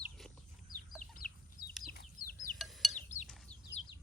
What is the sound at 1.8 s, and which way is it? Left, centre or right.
Chicken, left.